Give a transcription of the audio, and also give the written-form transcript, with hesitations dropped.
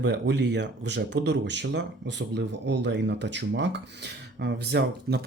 Олія вже подорожчала, особливо олейна та чумак. Взяв на